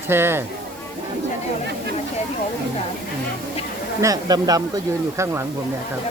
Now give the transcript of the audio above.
แชร์ เนี่ยดำๆก็ยืนอยู่ข้างหลังผมเนี่ยครับ